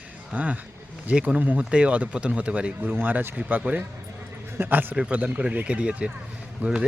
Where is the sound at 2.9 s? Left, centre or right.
Right.